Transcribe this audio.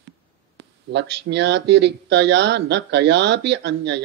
लक्ष्म्यातिरिक्तया न कयापि अन्यया।